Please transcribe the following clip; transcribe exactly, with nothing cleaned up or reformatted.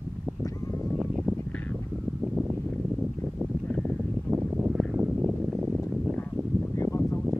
A odjeba cały.